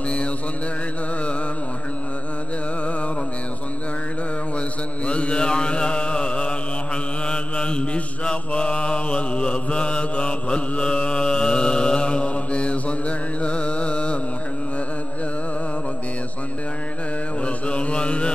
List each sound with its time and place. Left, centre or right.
5.0 s mantra: left
13.4 s music: left
17.5 s mantra: left